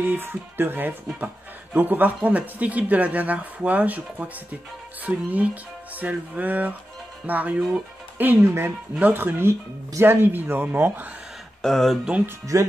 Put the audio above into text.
Foot de rêve ou pas. Donc on va reprendre la petite équipe de la dernière fois. Je crois que c'était Sonic, Silver, Mario et nous-mêmes, notre Mii, bien évidemment. Donc duel.